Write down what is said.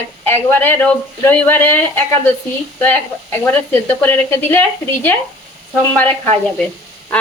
একবারে রবিবারে একাদশী, তো একবারে সেদ্ধ করে রেখে দিলে ফ্রিজে সোমবারে খাওয়া যাবে।